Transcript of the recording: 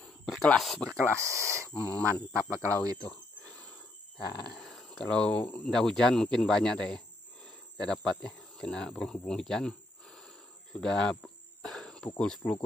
Berkelas, berkelas. Mantap lah kalau itu. Nah, kalau ndak hujan mungkin banyak deh kita dapat ya. Kena berhubung hujan. Sudah pukul 10.